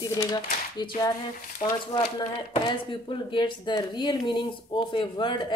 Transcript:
करेगा। ये चार है। पांचवा अपना है, as people gets the real meanings of a word।